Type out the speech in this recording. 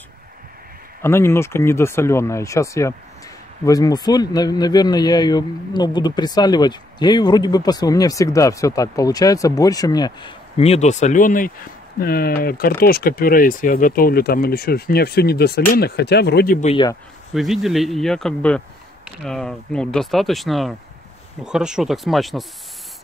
Она немножко недосоленая. Сейчас я возьму соль. Наверное, я ее, ну, буду присаливать. Я ее вроде бы посолю. У меня всегда все так получается. Борщ у меня недосоленый. Картошка пюре, если я готовлю там или еще, у меня все недосоленое. Хотя вроде бы я, вы видели, я как бы, ну, достаточно, ну, хорошо так смачно.